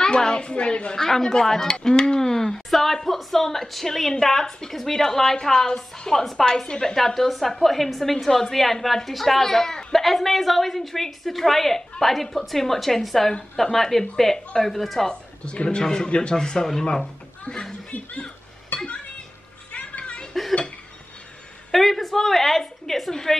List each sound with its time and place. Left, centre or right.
0.0 s a woman's voice: centre
0.9 s a woman's voice: centre
15.0 s speech: left
17.9 s a sound: left
21.7 s a woman's voice: centre